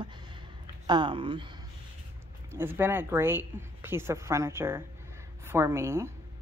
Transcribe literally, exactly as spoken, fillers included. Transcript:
Um, it's been a great piece of furniture for me.